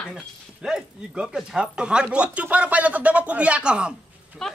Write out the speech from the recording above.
ले ई गप के झाप तो। हां तू चुप रह पहले तो देबो कुबिया के हम।